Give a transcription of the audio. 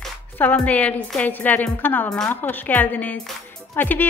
Salam değerli izleyicilerim, kanalıma hoş geldiniz. ATV.